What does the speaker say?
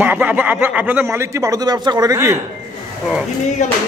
আপনাদের মালিক কি বারুদের ব্যবসা করে নাকি? নিয়ে গেল।